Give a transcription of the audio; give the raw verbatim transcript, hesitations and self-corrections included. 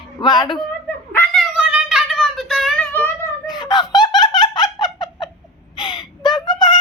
వాడు. దొంగ.